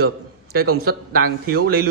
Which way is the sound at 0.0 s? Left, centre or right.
Right.